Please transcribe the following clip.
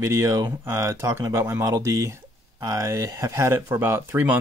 Video talking about my Model D. I have had it for about 3 months.